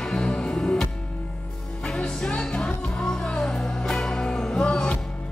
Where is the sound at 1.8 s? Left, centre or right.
Centre.